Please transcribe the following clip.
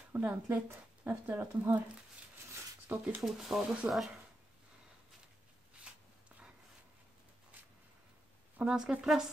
Ordentligt efter att de har stått i fotbad och sådär. Och den ska pressas.